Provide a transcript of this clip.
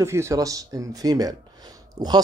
Of uterus in female. وخاصة.